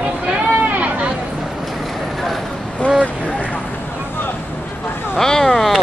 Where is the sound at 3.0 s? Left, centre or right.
Left.